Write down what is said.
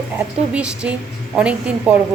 এত বৃষ্টি অনেক দিন পর।